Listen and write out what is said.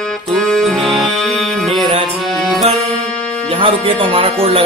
तू ही मेरा जीवन। यहाँ रुके तो हमारा कोड लगा।